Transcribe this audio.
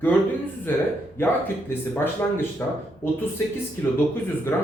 Gördüğünüz üzere yağ kütlesi başlangıçta 38 kilo 900 gram.